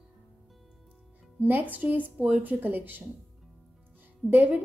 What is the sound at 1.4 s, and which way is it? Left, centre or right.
A woman's voice, right.